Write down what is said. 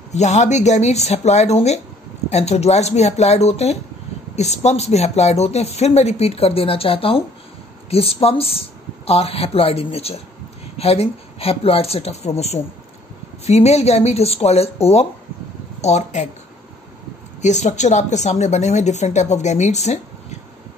यहां भी gametes haploid होंगे, एंथ्रोजॉइड्स भी हैप्लॉइड होते हैं, स्पर्म्स भी हैप्लॉइड होते हैं। फिर मैं रिपीट कर देना चाहता हूं कि sperms are haploid in nature, having haploid set of chromosome. Female gamete is called as ovum और एग। ये स्ट्रक्चर आपके सामने बने हुए different type of gametes हैं।